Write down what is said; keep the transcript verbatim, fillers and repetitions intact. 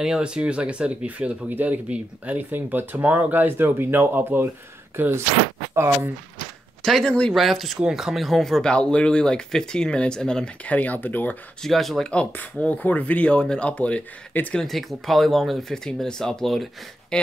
Any other series, like I said, it could be Fear the Pokedead, it could be anything. But tomorrow, guys, there will be no upload because, um, technically, right after school, I'm coming home for about literally like fifteen minutes, and then I'm heading out the door. So you guys are like, oh, pff, we'll record a video and then upload it. It's gonna take probably longer than fifteen minutes to upload. And